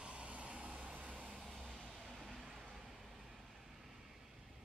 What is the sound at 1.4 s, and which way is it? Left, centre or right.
Vehicle, centre.